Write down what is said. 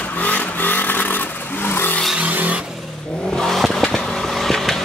(no speech)